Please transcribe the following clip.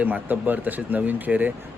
मातब्बर तसेच नवीन चेहरे.